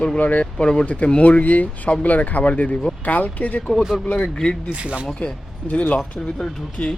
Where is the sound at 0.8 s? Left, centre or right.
Left.